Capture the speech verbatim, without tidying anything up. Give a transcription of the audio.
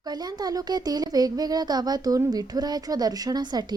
कल्याण तालुक्यातील वेगवेगळ्या गावातून विठुरायाच्या दर्शनासाठी.